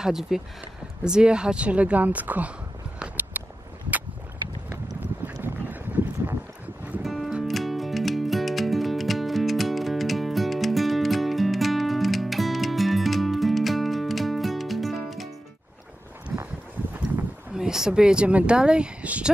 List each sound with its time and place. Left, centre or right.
0.0 s speech: centre; by 2.5 s right
3.3 s a sound: right
5.2 s boat: right
7.0 s music: centre
16.3 s a sound: centre
17.6 s speech: centre